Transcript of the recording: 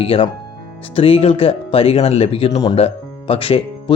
സ്ത്രീകൾക്ക് പരിഗണന ലഭിക്കുന്നുമുണ്ട്. പക്ഷേ.